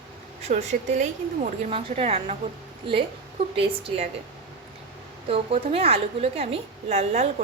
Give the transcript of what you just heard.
সর্ষের তেলেই কিন্তু মুরগির মাংসটা রান্না করলে খুব টেস্টি লাগে। তো প্রথমে আলুগুলোকে আমি লাল লাল করে।